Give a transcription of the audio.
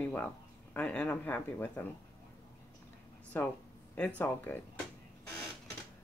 Well, and I'm happy with them. So it's all good.